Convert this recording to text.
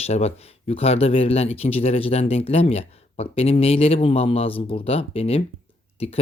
Bak yukarıda verilen ikinci dereceden denklem ya. Bak benim neyleri bulmam lazım burada? Benim dikkat